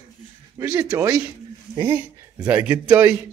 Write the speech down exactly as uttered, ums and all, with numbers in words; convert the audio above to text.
Where's your toy? Eh? Is that a good toy?